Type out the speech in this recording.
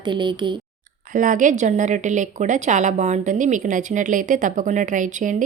లేకి, అలాగే జొన్న రొట్టెలేకి కూడా చాలా బాగుంటుంది. మీకు నచ్చినట్లయితే తప్పకుండా ట్రై చేయండి.